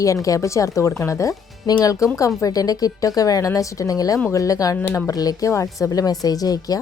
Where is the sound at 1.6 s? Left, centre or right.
Left.